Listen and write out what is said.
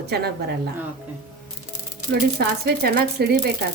ಚೆನ್ನಾಗಿ ಬರಲ್ಲ. ನೋಡಿ, ಸಾಸಿವೆ ಚೆನ್ನಾಗಿ ಸಿಡಿಬೇಕಾದ್ರೆ.